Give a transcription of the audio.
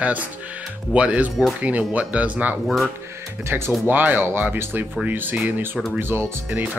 Test what is working and what does not work. It takes a while, obviously, before you see any sort of results anytime.